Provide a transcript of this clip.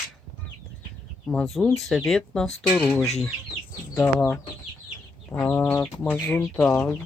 Мазун сидить на сторожі. Да. Так, Мазун, так.